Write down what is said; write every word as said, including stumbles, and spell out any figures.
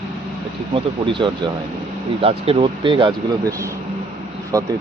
ঠিকমতো পরিচর্যা হয়নি। এই আজকে রোদ পেয়ে গাছগুলো বেশ সতেজ।